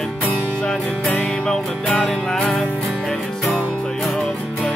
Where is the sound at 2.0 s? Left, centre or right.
Centre.